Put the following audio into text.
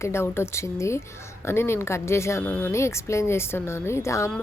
Doubt వచ్చింది అని నేను కట్ చేశాను అని ఎక్స్ప్లెయిన్ చేస్తున్నాను. ఇది.